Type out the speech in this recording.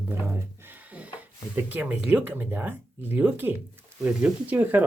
Збирає. І такими злюками, да? Злюки? Ви злюки чи ви хороші?